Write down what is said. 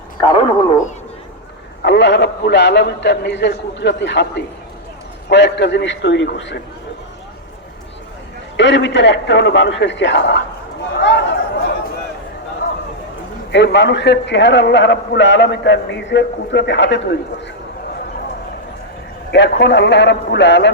কারণ হলো আল্লাহ রাব্বুল আলামিন তার নিজের কুদরতি হাতে কয়েকটা জিনিস তৈরি করছেন। এর ভিতরে একটা হলো মানুষের চেহারা। এই মানুষের চেহারা আল্লাহ রাব্বুল আলামিন তার নিজের কুদরতি হাতে তৈরি করছেন। এখন আল্লাহ রাব্বুল আলামিন।